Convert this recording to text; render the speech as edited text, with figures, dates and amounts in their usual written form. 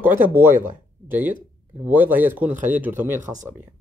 عندها بويضة، جيد، البويضة هي تكون الخلية الجرثوميه الخاصة بها.